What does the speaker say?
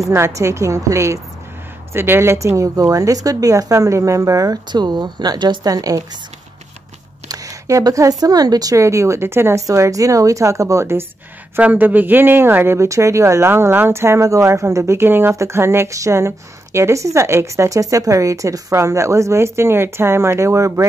Is not taking place. So they're letting you go. And this could be a family member too, not just an ex. Yeah, because someone betrayed you with the Ten of Swords. You know, we talk about this from the beginning, or they betrayed you a long, long time ago, or from the beginning of the connection. Yeah, this is an ex that you separated from that was wasting your time, or they were